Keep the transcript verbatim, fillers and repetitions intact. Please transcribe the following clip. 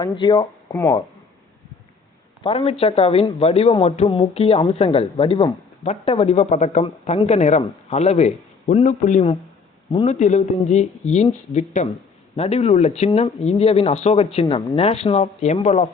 சஞ்சய் குமார். பரம்வீர் சக்ராவின் வடிவம் மற்றும் முக்கிய அம்சங்கள். வடிவம் வட்ட வடிவ பதக்கம், தங்க நிறம், அளவு ஒன்று புள்ளி முந்நூற்றி எழுபத்தஞ்சி இன்ச் விட்டம். நடுவில் உள்ள சின்னம் இந்தியாவின் அசோக சின்னம், national of emblem of.